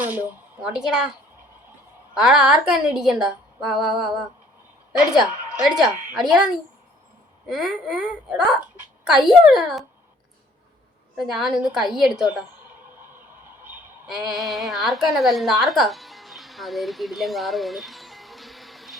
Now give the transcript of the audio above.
ഓടിക്കടാ. വാടാ, ആർക്കാ എന്നെ ഇടിക്കണ്ട. വാ വാ വാ വാ. പേടിച്ചാ പേടിച്ചാ, അടിയടാ നീ. ഏ ഏ എടാ, കൈ എവിടെയാടാ? എടാ, ഞാനൊന്ന് കൈ എടുത്തോട്ടാ. ആർക്കാ എന്നെ തല്ലണ്ട? ആർക്കാ? അതൊരു കിടിലൻ കാറ് പോണു.